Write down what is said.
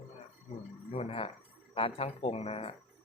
นู่นนู่นนะฮะร้านช่างพงนะฮะ